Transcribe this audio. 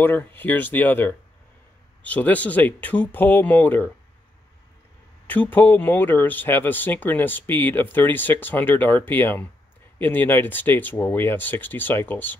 Motor, here's the other. So this is a two-pole motor. Two-pole motors have a synchronous speed of 3,600 RPM in the United States, where we have 60 cycles.